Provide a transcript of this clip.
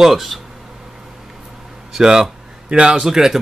Close. So, you know, I was looking at the